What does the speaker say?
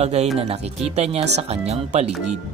Bagay na nakikita niya sa kanyang paligid.